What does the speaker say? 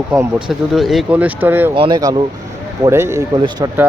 কম পড়ছে। যদিও এই কোল্ড স্টোরে অনেক আলু পড়ে, এই কোল্ড স্টোরটা।